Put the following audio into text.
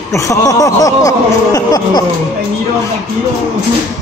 Oh, Magneto, Magneto.